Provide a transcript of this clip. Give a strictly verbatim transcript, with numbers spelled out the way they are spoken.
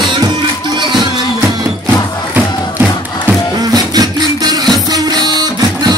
ردوا عليا. وهبت من درعا ثورة.